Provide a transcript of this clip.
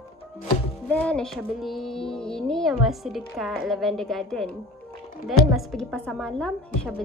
Then Aisyah beli ini yang masa dekat Lavender Garden. Then masa pergi pasar malam, Aisyah beli.